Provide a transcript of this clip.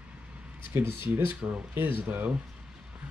It's good to see this girl is, though.